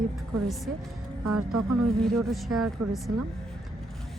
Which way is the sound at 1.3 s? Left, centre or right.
Right.